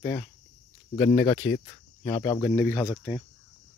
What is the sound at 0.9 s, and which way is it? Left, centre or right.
Speech, centre.